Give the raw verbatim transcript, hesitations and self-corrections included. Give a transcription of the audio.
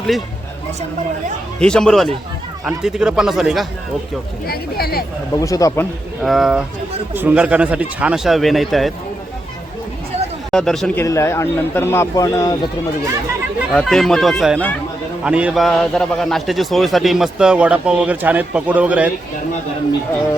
कुठली? ही शंभरवाली आणि ती तिकडे पन्नासवाली का? Okay okay. बघू शकतो आपण, अ, शृंगार करण्यासाठी छान अशा वेण्या इथे आहेत. दर्शन केलेलं आहे आणि नंतर मग आपण अ, जत्रेमध्ये गेलो. अ, ते महत्त्वाचं आहे ना. आणि बा जरा बघा, नाश्त्याची सोयीसाठी मस्त वडापाव वगैरे छान आहेत, पकोडे वगैरे आहेत. अ,